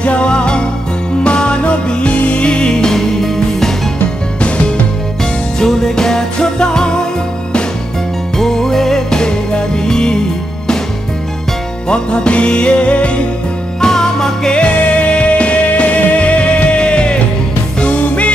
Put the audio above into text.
যাওয়া মানবী চলে গেছো তাই হয়ে ফেরারি, কথা দিয়ে আমাকে। তুমি।